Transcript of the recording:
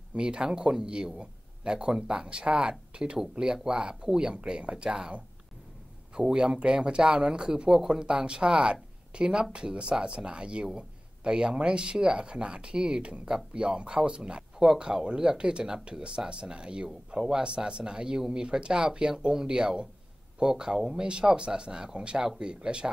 มีทั้งคนยิวและคนต่างชาติที่ถูกเรียกว่าผู้ยำเกรงพระเจ้า ผู้ยำเกรงพระเจ้านั้นคือพวกคนต่างชาติที่นับถือศาสนายิว แต่ยังไม่ได้เชื่อขนาดที่ถึงกับยอมเข้าสุนัตพวกเขาเลือกที่จะนับถือศาสนายิว เพราะว่าศาสนายิวมีพระเจ้าเพียงองค์เดียว พวกเขาไม่ชอบศาสนาของชาวกรีกและชา